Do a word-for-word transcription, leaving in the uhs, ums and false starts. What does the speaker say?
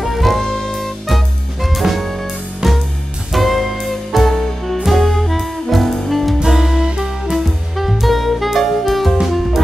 (no speech)